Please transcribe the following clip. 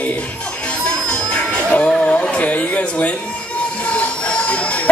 Oh, okay, you guys win.